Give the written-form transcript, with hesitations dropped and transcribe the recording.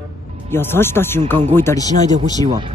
いや、刺した瞬間動いたりしないでほしいわ。